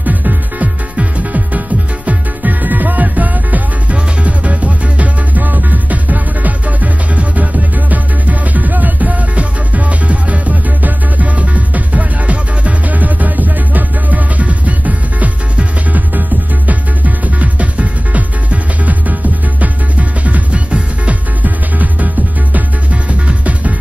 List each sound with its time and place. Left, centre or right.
0.0 s music: right
2.0 s music: right